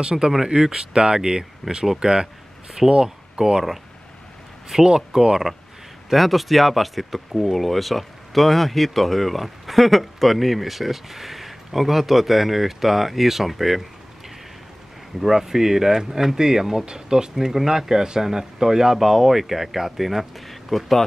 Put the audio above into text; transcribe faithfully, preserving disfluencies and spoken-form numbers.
Tässä on tämmönen yksi tagi, missä lukee Flokor. Flokor. Tehän tosta jäbästä hitto kuuluisa. Toi on ihan hito hyvä. Toi nimi siis. Onkohan toi tehnyt yhtään isompia graffiteja? En tiedä, mut tosta niinku näkee sen, että toi jäbä on oikea kätinen. Kun taas.